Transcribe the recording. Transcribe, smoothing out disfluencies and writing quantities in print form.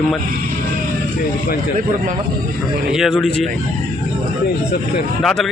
किंमत? नाही परत मामा. या जोडीची? 70. दाताला.